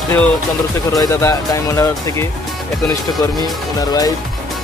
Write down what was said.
চন্দ্রশেখর রয় দাদা ডায়মন্ড হারবার থেকে একনিষ্ঠ কর্মী, ওনার ওয়াইফ।